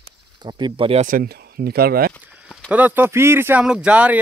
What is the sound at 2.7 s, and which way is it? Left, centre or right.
Speech, right.